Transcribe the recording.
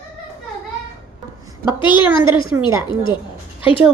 막대기를 만들었습니다. 이제 설치해.